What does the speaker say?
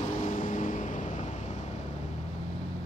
(no speech)